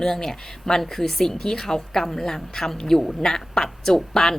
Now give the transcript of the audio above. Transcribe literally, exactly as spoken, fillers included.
นื่องเนี่ย มันคือสิ่งที่เขากำลังทำอยู่ณปัจจุบัน